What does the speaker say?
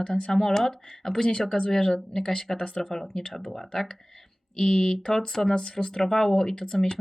Ten samolot, a później się okazuje, że jakaś katastrofa lotnicza była, tak? I to, co nas sfrustrowało i to, co mieliśmy